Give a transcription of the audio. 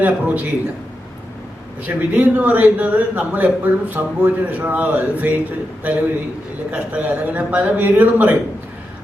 Approach ചെയ്യില്ല. പക്ഷെ വിധി എന്ന് പറയുന്നത് നമ്മളെപ്പോഴും സംഭവിച്ചതിന് ശേഷമാണ്. അത് ഫെയ്ത്ത്, തലവിധി, അല്ലെങ്കിൽ കഷ്ടകാലം, അങ്ങനെ പല പേരുകളും പറയും.